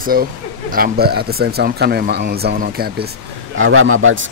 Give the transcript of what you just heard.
So, but at the same time, I'm kind of in my own zone on campus. I ride my bike to